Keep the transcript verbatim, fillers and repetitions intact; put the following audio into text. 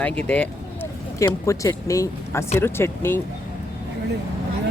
ಆಗಿದೆ. ಕೆಂಪು ಚಟ್ನಿ, ಹಸಿರು ಚಟ್ನಿ.